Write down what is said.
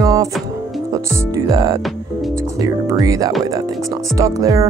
Off. Let's do that. Let's clear debris, that way that thing's not stuck there.